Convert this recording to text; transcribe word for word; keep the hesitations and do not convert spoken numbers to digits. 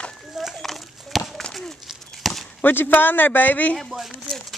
What'd you find there, baby? Yeah, boy, do this.